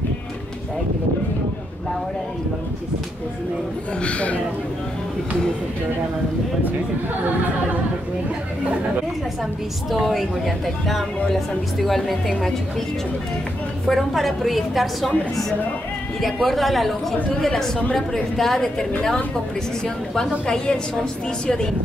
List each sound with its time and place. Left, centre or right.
4.0 s speech: left
9.8 s speech: centre
13.8 s speech: centre
16.2 s a woman's voice: centre